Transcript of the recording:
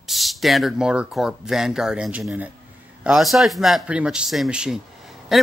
Standard Motor Corp Vanguard engine in it. Aside from that, pretty much the same machine.